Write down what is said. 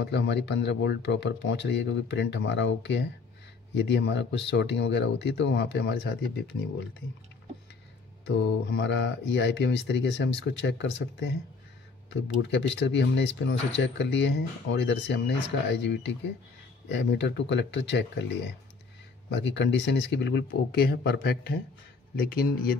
मतलब हमारी 15 volt proper पहुंच रही है, क्योंकि प्रिंट हमारा ओके है। यदि हमारा कुछ शॉर्टिंग वगैरह होती तो वहाँ पे हमारे साथ ये बिप नहीं बोलती। तो हमारा ये IPM इस तरीके से हम इसको चेक कर सकते हैं। तो बूट कैपेसिटर भी हमने इस पिनों से चेक कर लिए हैं और इधर से हमने इसका IGBT के emitter to collector check कर लिए हैं। बाकी कंडीशन इसकी बिल्कुल ओके है, परफेक्ट है। लेकिन ये।